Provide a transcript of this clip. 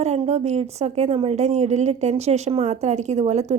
രണ്ടോ ബീഡ്സൊക്കെ നമ്മളുടെ നീഡിലിൽ ഇട്ടതിന് ശേഷം മാത്രമായിരിക്കും ഇതുപോലെ.